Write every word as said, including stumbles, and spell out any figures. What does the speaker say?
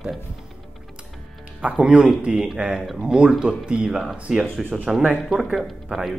La community è molto attiva sia sui social network per aiutare.